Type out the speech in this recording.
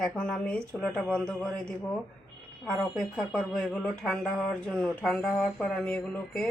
এখন আমি চুলাটা বন্ধ করে দিব আর অপেক্ষা করব এগুলো ঠান্ডা হওয়ার জন্য। ঠান্ডা হওয়ার পর আমি এগুলোকে